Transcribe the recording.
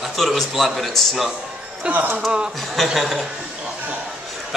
I thought it was blood, but it's not.